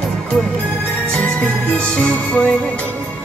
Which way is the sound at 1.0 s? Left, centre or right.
Centre.